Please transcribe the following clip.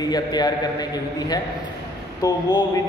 या तैयार करने की विधि है, तो वो विधि।